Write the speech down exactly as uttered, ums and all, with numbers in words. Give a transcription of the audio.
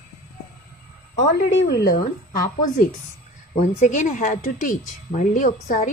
Already we learn opposites. Once again I have to teach. మళ్ళీ ఒకసారి.